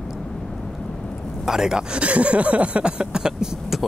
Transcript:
あれが。